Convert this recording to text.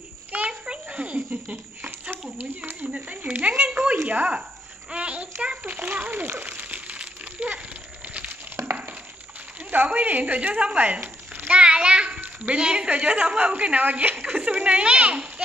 Telefon ni. Siapa punya ni nak tanya? Jangan koyak. Itu apa pula ni? Untuk apa ni? Untuk jual sambal? Taklah. Beli untuk jual sambal, bukan nak bagi aku sebenarnya.